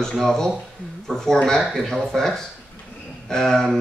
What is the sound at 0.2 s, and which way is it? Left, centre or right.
Speech, centre.